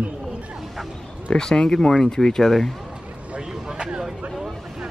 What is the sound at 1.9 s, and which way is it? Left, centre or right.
Speech, centre.